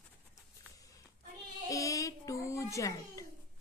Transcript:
A to Z.